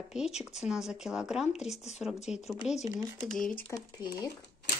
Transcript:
Копеечек. Цена за килограмм 349 рублей 99 копеек.